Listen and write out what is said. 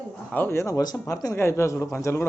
అవు ఏదో వర్షం పడితే ఇంకా అయిపోయా చూడు పంచలు కూడా.